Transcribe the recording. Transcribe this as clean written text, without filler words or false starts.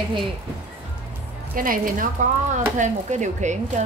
Thì cái này thì nó có thêm một cái điều khiển trên.